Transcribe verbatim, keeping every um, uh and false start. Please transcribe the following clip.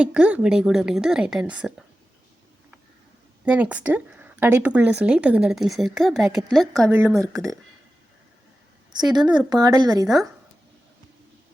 விடை கொடு அப்படிங்கிறது right answer. Then next அடைப்புக்குள்ள சொல்லை தகுந்த இடத்தில் சேர்க்க, ப்ராக்கெட்டில் கவிழும் இருக்குது. ஸோ இது வந்து ஒரு பாடல் வரி தான்.